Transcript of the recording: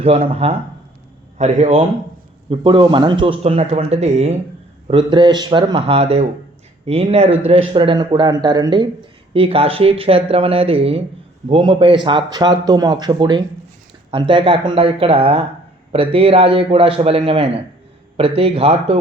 నమః. హరి ఓం. ఇప్పుడు మనం చూస్తున్నటువంటిది రుద్రేశ్వర్ మహాదేవ్. ఈయన్నే రుద్రేశ్వరుడు అని కూడా అంటారండి. ఈ కాశీక్షేత్రం అనేది భూమిపై సాక్షాత్తు మోక్షపుడి. అంతేకాకుండా ఇక్కడ ప్రతి రాజీ కూడా శివలింగమేన, ప్రతి ఘాటు.